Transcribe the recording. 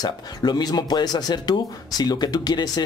Lo mismo puedes hacer tú si lo que tú quieres es